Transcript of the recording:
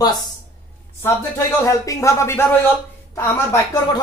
Bus, subject হৈ গ'ল, helping verb বা বি ভাৰ্ব হৈ গ'ল। আমাৰ বাক্যৰ গঠন।